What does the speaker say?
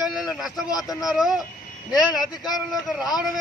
నష్టపోతున్నారు. నేను అధికారంలోకి రావడమే.